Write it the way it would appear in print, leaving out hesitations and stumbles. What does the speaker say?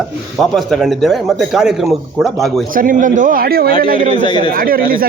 ವಾಪಸ್ ತಗೊಂಡಿದ್ದೇವೆ ಮತ್ತು ಕಾರ್ಯಕ್ರಮಕ್ಕೂ ಕೂಡ ಭಾಗವಹಿಸ್ತೀವಿ. ಸರ್, ನಿಮ್ದೊಂದು ಆಡಿಯೋ ವೈರಲ್ ಆಗಿರೋ, ಆಡಿಯೋ ರಿಲೀಸ್.